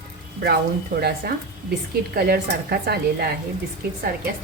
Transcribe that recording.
Brown थोडासा biscuit कलरसारखाच आलेला आहे, बिस्किटसारख्याच.